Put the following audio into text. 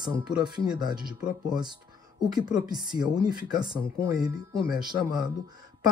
Por afinidade de propósito, o que propicia a unificação com ele, o Mestre amado,